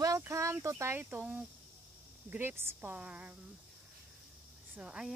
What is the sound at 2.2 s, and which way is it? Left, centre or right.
Speech, right.